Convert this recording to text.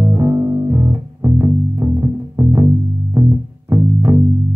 (no speech)